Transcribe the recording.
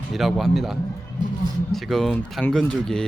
합니다. 지금 당근죽이.